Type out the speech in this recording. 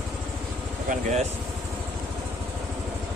Makan guys.